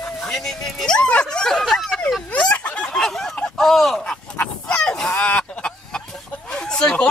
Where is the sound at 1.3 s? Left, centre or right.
Centre.